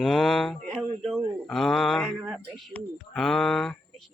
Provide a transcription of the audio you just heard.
હા. હું જોઉં. હા. પેશું. હા.